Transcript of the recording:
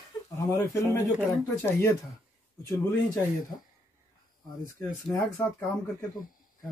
और हमारे फिल्म में जो कैरेक्टर चाहिए था वो चुलबुली ही चाहिए था, और इसके स्नेहा के साथ काम करके तो।